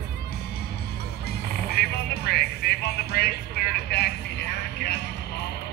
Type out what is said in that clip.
Save on the brakes, save on the brakes, clear to taxi, Aaron, Kathy.